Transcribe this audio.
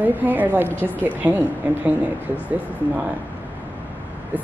Spray paint or like just get paint and paint it, because this is not, it's